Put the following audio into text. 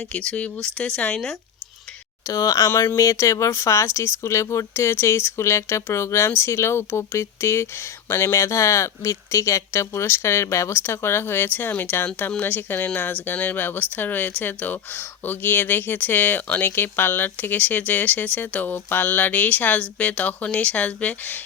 কিছুই বুঝতে চায় না। তো আমার মেয়ে তো এবার ফার্স্ট স্কুলে ভর্তি হয়েছে। স্কুলে একটা প্রোগ্রাম ছিল, উপবৃত্তি মানে মেধা ভিত্তিক একটা পুরস্কারের ব্যবস্থা করা হয়েছে। আমি জানতাম না সেখানে নাচ গানের ব্যবস্থা রয়েছে। তো ও গিয়ে দেখেছে অনেকেই পার্লার থেকে সেজে এসেছে। তো ও পার্লারেই সাজবে, তখনই সাজবে।